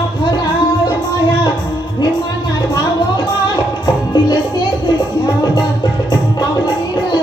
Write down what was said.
फराळ माया भीमाना ठाव माय, दिल तेच घ्याव आवडीनं.